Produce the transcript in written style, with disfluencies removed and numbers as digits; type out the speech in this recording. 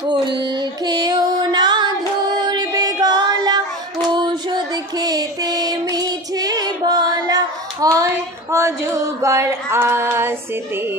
ফুল খেও না ধরবে গলা, ঔষধ খেতে মিছে বলা হয় অজগর আসতে।